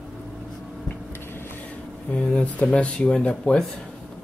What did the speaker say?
And that's the mess you end up with.